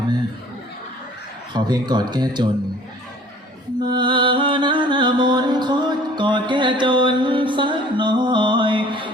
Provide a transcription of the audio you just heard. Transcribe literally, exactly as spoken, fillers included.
แม่ ขอเพลงกอดแก้จน มานะนามนขอกอดแก้จนสักหน่อย